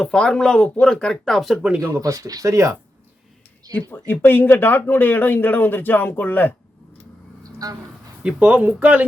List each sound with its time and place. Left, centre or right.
0.0 s speech: centre
1.8 s speech: right
3.8 s speech: left
7.6 s speech: right
8.2 s speech: centre